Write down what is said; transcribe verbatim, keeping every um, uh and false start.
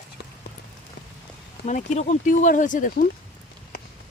মানে কীরকম টিউবার হয়েছে দেখুন।